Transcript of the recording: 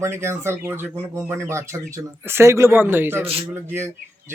Company cancel করেছে, কোনো company বাচ্চা দিচ্ছে না, সেইগুলো বন্ধ হয়ে গেছে। সেগুলো গিয়ে।